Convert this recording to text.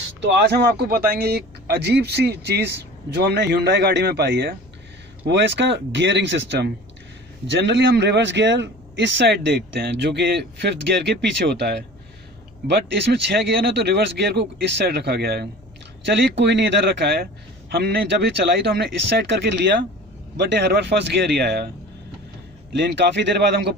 तो आज हम आपको बताएंगे एक अजीब सी चीज़ जो हमने Hyundai गाड़ी में पाई है, वो है इसका gearing system. Generally हम रिवर्स गियर इस साइड देखते हैं जो कि फिफ्थ गियर के पीछे होता है, बट इसमें 6 गियर है तो रिवर्स गियर को इस साइड रखा गया है। चलिए कोई नहीं, इधर रखा है। हमने जब ये चलाई तो हमने इस साइड करके लिया, बट ये हर बार फर्स्ट गियर ही आया। लेकिन काफ़ी देर बाद हमको